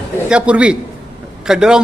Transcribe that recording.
त्यापूर्वी खंडेराव.